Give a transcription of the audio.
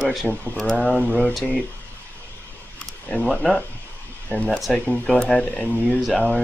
You can flip around, rotate, and whatnot. And that's how you can go ahead and use our